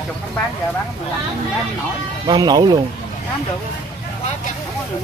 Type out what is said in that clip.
Chục không bán giờ bán 15 bán không nổi. Bán không nổi luôn. Bán được.